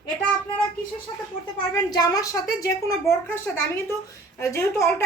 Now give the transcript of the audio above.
এটা আপনারা কিসের সাথে পরতে পারবেন? জামার সাথে, যে কোনো বোরখার সাথে। আমি কিন্তু যেহেতু অল।